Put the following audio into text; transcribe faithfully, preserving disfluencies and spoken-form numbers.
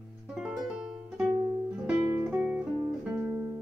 (no speech)